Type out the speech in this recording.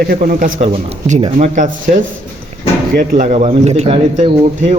রেখে কোনো কাজ করবো না। জি না। আমার কাজ শেষ, গেট লাগাবো। আমি যদি গাড়িতে উঠি।